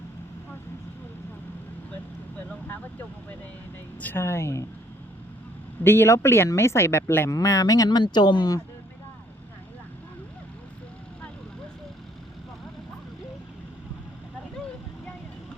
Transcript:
เหมือนรองเท้าก็จมลงไปใน ใช่ ดีแล้วเปลี่ยนไม่ใส่แบบแหลมมาไม่งั้นมันจม เดินไม่ได้หงายหลัง